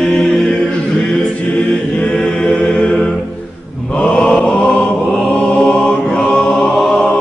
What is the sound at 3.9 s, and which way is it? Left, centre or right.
Mantra, left.